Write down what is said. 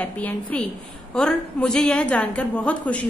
Happy and free. और मुझे यह जानकर बहुत खुशी।